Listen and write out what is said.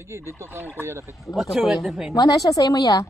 Sige, dito kang kuya dapat. Dito, kuya. Mo na siya sa imo ya.